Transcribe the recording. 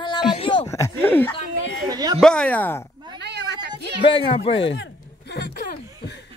Vaya. Vengan pues.